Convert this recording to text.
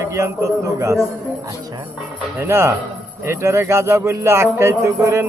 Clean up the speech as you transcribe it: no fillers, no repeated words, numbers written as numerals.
জ্ঞান তত্ত্ব গাছ। আচ্ছা, তাই না? এটারে গাঁজা বললে আখ্যায়িত করে।